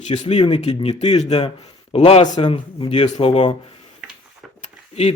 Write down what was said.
Числівники, дні тижня, lassen, дієслова. І